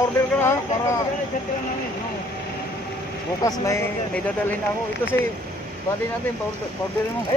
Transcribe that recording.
Order ka na ha, para bukas may dadalhin ako. Ito si buddy natin, pa-order mo.